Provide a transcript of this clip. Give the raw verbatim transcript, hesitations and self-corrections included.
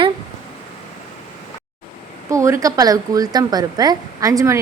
இப்போ ஒரு கப் அளவுக்கு உளுத்தம் பருப்பை அஞ்சு மணி.